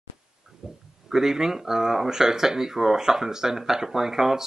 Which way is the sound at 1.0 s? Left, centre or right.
Centre.